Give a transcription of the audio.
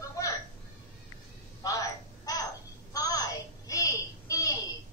Work. R F I V E.